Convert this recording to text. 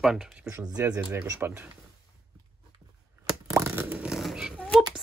Ich bin schon sehr, sehr, sehr gespannt. Schwupps.